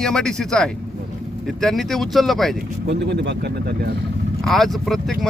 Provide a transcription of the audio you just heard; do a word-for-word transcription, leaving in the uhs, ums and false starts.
M I D सीचं आहे, त्यांनी ते उचललं पाहिजे. कोणते कोणते भाग करण्यात आले आज? आज प्रत्येक.